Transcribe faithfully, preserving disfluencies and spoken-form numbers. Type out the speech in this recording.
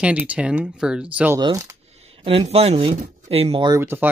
Candy tin for Zelda. And then finally, a Mario with the Fire.